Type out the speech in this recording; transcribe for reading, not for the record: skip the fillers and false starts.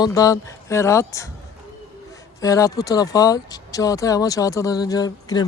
Ondan Ferhat. Ferhat bu tarafa Çağatay ama Çağatay'dan önce yine.